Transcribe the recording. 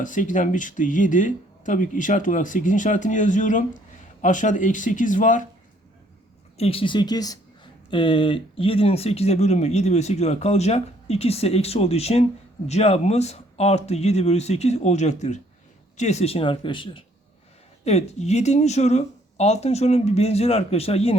8'den 1 çıktı 7. Tabii ki işaret olarak 8'in işaretini yazıyorum. Aşağıda eksi 8 var. Eksi 8. 7'nin 8'e bölümü 7 bölü 8 olarak kalacak. İkisi eksi olduğu için cevabımız artı 7 bölü 8 olacaktır. C seçeneği arkadaşlar. Evet, 7. soru 6. sorunun bir benzeri arkadaşlar. Yine.